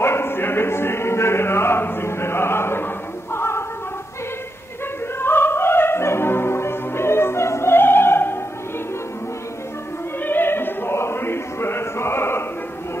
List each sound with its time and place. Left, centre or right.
0.0 s chant: left
5.2 s opera: left
7.7 s opera: left
10.2 s opera: left